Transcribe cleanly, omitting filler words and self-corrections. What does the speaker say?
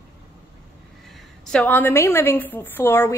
So on the main living floor, we